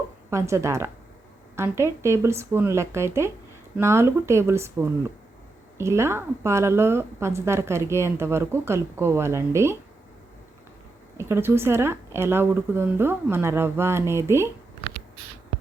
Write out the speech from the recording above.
పంచదార, అంటే table spoon లెక్క అయితే 4 టేబుల్ స్పూన్లు. ఇలా పాలలో పంచదార కరిగేంత వరకు కలుపుకోవాలండి. ఇక్కడ చూసారా ఎలా ఉడుకుతుందో మన రవ్వ అనేది.